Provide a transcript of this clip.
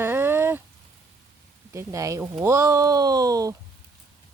จังไดโอ้โห